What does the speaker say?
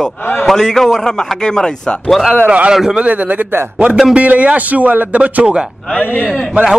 Bal iiga warrama, xaggay maraysaa? War adeero, caloolxumadeeda naga daa. War dambiilayaashii waa la daba joogaa.